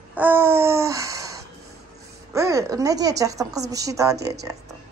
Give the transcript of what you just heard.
Öyle, ne diyecektim kız, bir şey daha diyecektim.